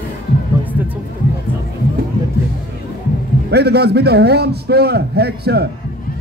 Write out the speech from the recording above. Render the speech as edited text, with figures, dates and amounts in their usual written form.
Weiter geht's mit der Hornstohlhexe.